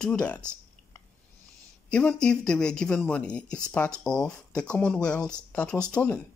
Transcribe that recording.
Do that. Even if they were given money, it's part of the commonwealth that was stolen.